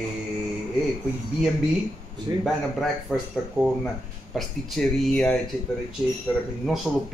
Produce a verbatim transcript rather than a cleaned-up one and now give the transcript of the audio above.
E quindi B and B, quindi Sì. bed and breakfast con pasticceria, eccetera, eccetera, quindi non solo.